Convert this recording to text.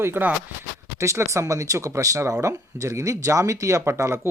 ఇక్కడ టెస్టులకు సంబంధించి ఒక ప్రశ్న రావడం జరిగింది. జామితీయ పటాలకు